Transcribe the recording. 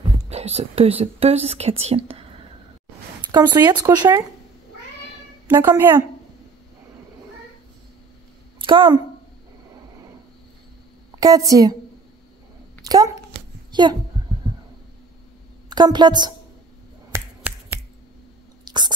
Böse, böse, böses Kätzchen. Kommst du jetzt kuscheln? Dann komm her. Komm. Kätzi. Komm. Hier. Komm, Platz.